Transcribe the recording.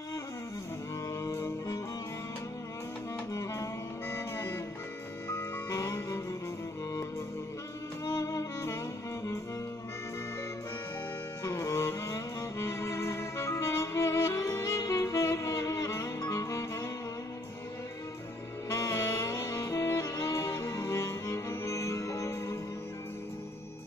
(no speech)